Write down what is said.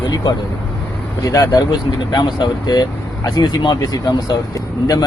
வெளிப்பாடு அது. புரியுதா? தர்பூசணி ஃபேமஸ் ஆகிறது, அசிங்க அசிங்கமாக பேசி ஃபேமஸ் ஆகிறது, இந்த மாதிரி.